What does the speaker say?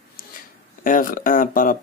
R1 par.